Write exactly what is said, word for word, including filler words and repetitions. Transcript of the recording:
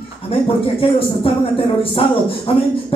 Amén, porque aquellos estaban aterrorizados. Amén.